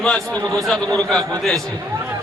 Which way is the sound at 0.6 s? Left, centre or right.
Centre.